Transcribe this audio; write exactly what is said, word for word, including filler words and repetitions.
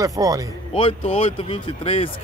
Telefone. oito oito vinte e três.